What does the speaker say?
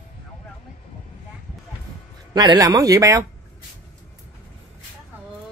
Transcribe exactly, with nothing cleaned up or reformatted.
Nay định làm món gì beo?